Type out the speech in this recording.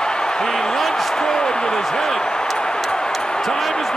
He lunged forward with his head. Time is.